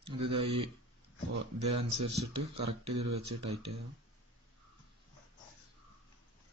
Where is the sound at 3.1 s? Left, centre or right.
Right.